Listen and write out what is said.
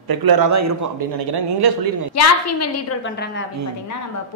ரெகுலராக தான் இருக்கும் அப்படின்னு நினைக்கிறேன். நீங்களே சொல்லிருங்க. யார் female lead role பண்றாங்க அப்படின்னு பார்த்தீங்கன்னா நம்ம.